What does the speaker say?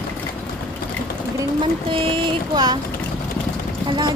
Green man to eh, kwa. Hala.